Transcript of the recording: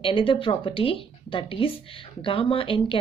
Another property, that is gamma n can